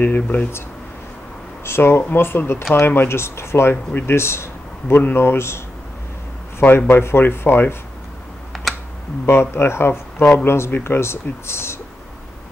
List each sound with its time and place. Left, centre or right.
0.0 s speech: left
1.6 s speech: left
6.9 s speech: left
9.2 s speech: left